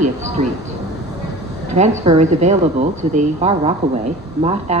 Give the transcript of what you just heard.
Street. Transfer is available to the Far Rockaway, Mott.